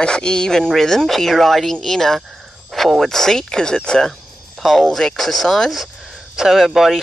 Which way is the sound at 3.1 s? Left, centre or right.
Centre.